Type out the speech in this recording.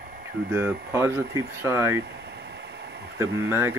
To the positive side of the